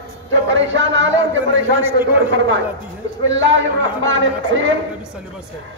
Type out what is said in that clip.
जो परेशान आले उनके परेशानी को दूर फरमाए। बिस्मिल्लाहिर्रहमानिर्रहीम। का भी सिलेबस है।